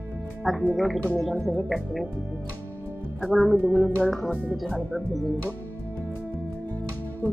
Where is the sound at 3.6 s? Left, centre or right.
Right.